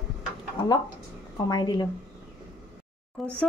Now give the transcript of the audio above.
অলপ কমাই দিলোঁ। কচু।